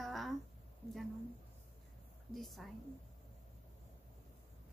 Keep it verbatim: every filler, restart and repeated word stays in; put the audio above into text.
Ganon. Design.